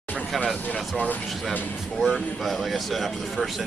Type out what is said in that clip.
Different kind of, throwing up just happened before, but like I said, after the first inning.